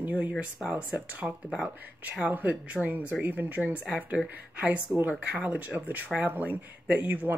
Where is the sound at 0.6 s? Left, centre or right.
Centre.